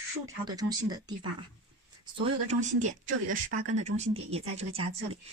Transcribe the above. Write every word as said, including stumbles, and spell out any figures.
竖条的中心的地方啊，所有的中心点，这里的十八根的中心点也在这个夹子这里。